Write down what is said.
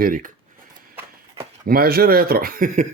Рік. Майже ретро.